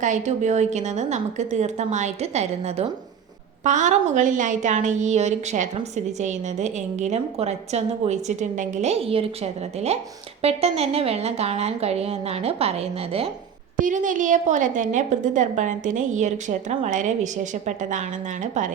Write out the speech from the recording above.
ആയിട്ട് ഉപയോഗിക്കുന്നത് നമുക്ക് തീർത്ഥമായിട്ട് തരുന്നതും. പാറ മുകളിലായിട്ടാണ് ഈ ഒരു ക്ഷേത്രം സ്ഥിതി ചെയ്യുന്നത്. എങ്കിലും കുറച്ചൊന്ന് കുഴിച്ചിട്ടുണ്ടെങ്കിൽ ഈ ഒരു ക്ഷേത്രത്തിൽ പെട്ടെന്ന് തന്നെ വെള്ളം കാണാൻ കഴിയുമെന്നാണ് പറയുന്നത്. തിരുനെല്ലിയെ പോലെ തന്നെ പിതൃതർപ്പണത്തിന് ഈ ഒരു ക്ഷേത്രം വളരെ വിശേഷപ്പെട്ടതാണെന്നാണ് പറയുന്നത്.